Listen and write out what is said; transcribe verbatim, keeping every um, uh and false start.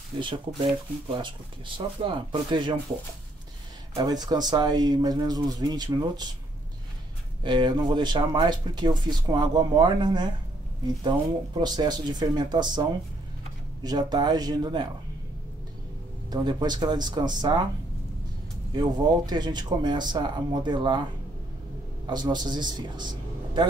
Deixa coberto com plástico aqui, só pra proteger um pouco. Ela vai descansar aí mais ou menos uns vinte minutos. É, eu não vou deixar mais porque eu fiz com água morna, né? Então o processo de fermentação já tá agindo nela. Então depois que ela descansar, eu volto e a gente começa a modelar as nossas esfirras. Até